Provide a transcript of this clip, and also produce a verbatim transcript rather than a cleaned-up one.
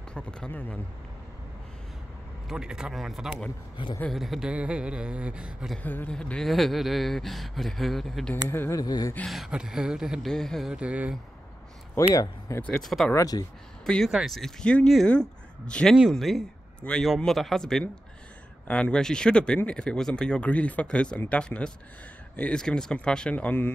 Proper cameraman. Don't need a cameraman for that one. Oh yeah, it's, it's for that Raji. For you guys, if you knew genuinely where your mother has been and where she should have been if it wasn't for your greedy fuckers and daftness, it is giving us compassion on.